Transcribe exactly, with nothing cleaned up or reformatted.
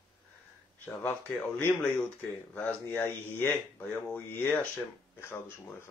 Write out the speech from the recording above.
שהו' כ' עולים לי' כ', ואז נהיה יהיה, ביום ההוא יהיה השם אחד ושמו אחד.